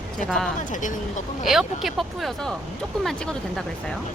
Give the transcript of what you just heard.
제가 커버만 잘 되는 것뿐만 에어포켓 퍼프여서 조금만 찍어도 된다 그랬어요.